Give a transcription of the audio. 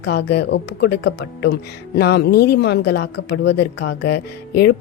ஒப்புக்கொடுக்கப்பட்டும் நாம் நீதிமான்களாக்கப்படுவதற்காக.